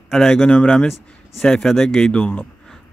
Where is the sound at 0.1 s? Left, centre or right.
Centre.